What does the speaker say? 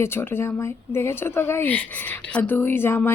ছোট জামাই, দেখেছো তো গাইস? আর দুই জামাই।